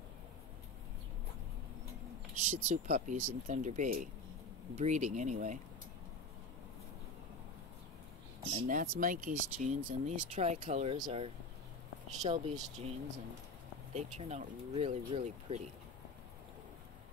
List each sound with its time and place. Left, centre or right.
2.3 s speech: right
9.0 s speech: right